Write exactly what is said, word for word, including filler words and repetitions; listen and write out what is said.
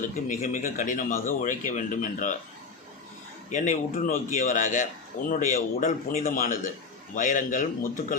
மிக மிக கடினமாக உழைக்க வேண்டும் என்றார். என்னை உற்று நோக்கியவராக, உன்னுடைய உடல் புனிதமானது. வைரங்கள் முத்துக்களை.